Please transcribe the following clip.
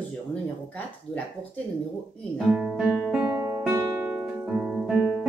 Mesure numéro 4 de la portée numéro 1.